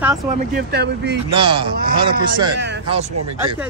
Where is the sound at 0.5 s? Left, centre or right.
Right.